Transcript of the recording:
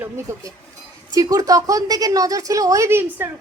মিতুকে। চিকুর তখন থেকে নজর ছিল ওই বিমসটার।